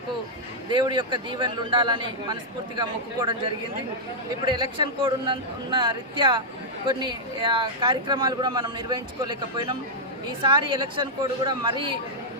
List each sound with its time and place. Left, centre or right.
0.7 s speech: centre
4.4 s a woman's voice: centre